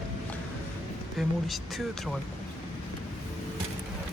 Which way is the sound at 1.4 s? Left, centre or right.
Centre.